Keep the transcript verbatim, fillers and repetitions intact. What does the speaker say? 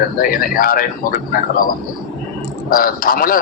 இருந்த யாரேனும் உறுப்பினர்களை வந்து தமிழர்.